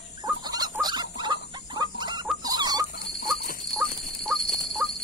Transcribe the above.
(no speech)